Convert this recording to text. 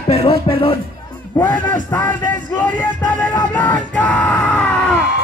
Perdón, perdón. Buenas tardes, Glorieta de la Blanca.